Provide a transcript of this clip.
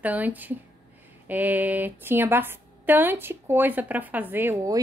Tinha bastante coisa para fazer hoje.